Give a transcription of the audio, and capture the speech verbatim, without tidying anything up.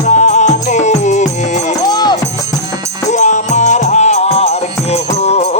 প্রাণে, আমার আর কেহ।